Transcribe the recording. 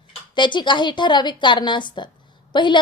त्याची काही ठराविक कारणं असतात. पहिलं.